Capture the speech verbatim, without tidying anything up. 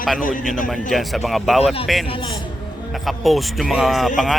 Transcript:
Panood nyo naman dyan sa mga bawat pens. Nakapost yung mga pangalan.